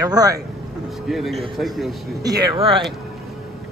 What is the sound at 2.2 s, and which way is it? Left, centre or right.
Speech, centre.